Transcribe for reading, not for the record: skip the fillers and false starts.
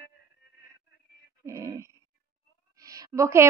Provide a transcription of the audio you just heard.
Bo khe.